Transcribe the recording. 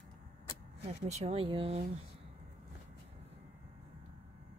Let me show you.